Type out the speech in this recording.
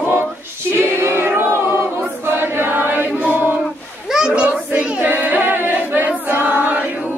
Щиро восхваляймо, просим тебе, царю.